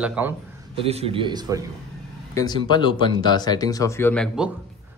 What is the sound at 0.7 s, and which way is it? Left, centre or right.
Speech, centre.